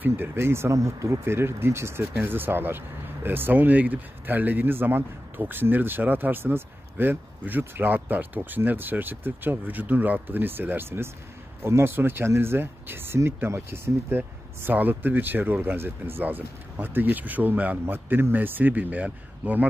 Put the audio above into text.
Ve insana mutluluk verir, dinç hissetmenizi sağlar. Saunaya gidip terlediğiniz zaman toksinleri dışarı atarsınız ve vücut rahatlar. Toksinler dışarı çıktıkça vücudun rahatladığını hissedersiniz. Ondan sonra kendinize kesinlikle ama kesinlikle sağlıklı bir çevre organize etmeniz lazım. Madde geçmiş olmayan, maddenin m'sini bilmeyen, normal